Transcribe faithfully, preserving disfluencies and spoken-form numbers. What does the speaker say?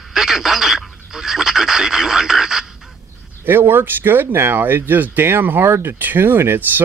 They can bundle, which could save you hundreds. It works good now. It's just damn hard to tune. It's so